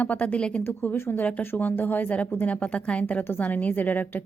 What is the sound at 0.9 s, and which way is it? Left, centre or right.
Speech, left.